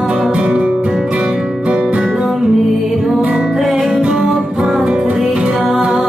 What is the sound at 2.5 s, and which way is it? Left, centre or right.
Music, centre.